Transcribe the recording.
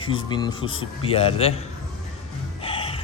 200 bin nüfusluk bir yerde.